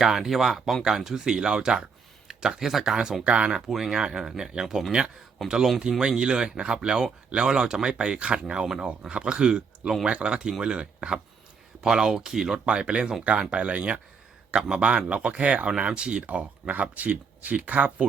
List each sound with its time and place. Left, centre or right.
0.0 s speech: centre
3.7 s speech: centre
5.4 s speech: centre
6.0 s speech: centre